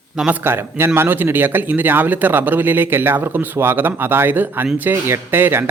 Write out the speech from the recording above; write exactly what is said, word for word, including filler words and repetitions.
നമസ്കാരം, ഞാൻ മനോജ് നെടിയാക്കൽ. ഇന്ന് രാവിലത്തെ റബ്ബർ വിലയിലേക്ക് എല്ലാവർക്കും സ്വാഗതം. അതായത് അഞ്ച് എട്ട്.